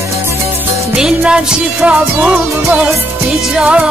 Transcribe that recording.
Bilmem şifa bulmaz hicran.